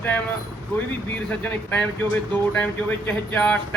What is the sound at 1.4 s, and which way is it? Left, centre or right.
Speech, centre.